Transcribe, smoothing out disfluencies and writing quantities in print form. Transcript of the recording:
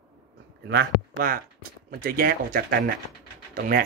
เห็นไหมว่ามันจะแยกออกจากกันน่ะ ตรงเนี้ย